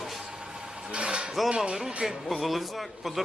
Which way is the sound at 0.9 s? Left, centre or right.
Right.